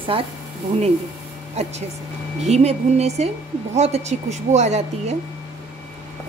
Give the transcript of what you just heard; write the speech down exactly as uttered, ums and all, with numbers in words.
साथ भूनेंगे अच्छे से। घी में भूनने से बहुत अच्छी खुशबू आ जाती है।